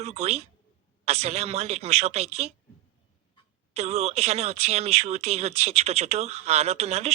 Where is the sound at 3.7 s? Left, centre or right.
Right.